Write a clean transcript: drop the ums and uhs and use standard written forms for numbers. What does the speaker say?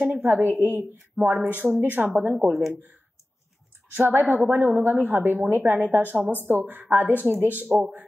আনুষ্ঠানিকভাবে এই মর্মে সন্ধি সম্পাদন করলেন। সবাই ভগবানের অনুগামী হবে, মনে প্রাণে তার সমস্ত আদেশ নির্দেশ ও।